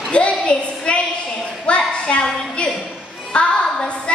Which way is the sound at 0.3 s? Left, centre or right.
Left.